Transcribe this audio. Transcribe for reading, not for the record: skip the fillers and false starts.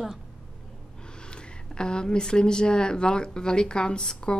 Myslím, že velikánskou.